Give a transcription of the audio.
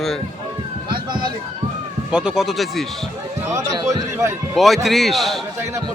কত কত চাইছিস? 35।